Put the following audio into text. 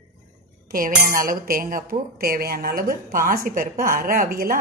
தேவையான அளவு தேங்காய் பூ, தேவையான அளவு பாசிப்பருப்பு, அரை அவியலாக.